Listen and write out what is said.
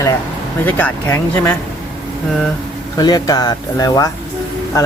แหละ ไม่ใช่กาดแข้งใช่ไหม เออเขาเรียกกาดอะไรวะ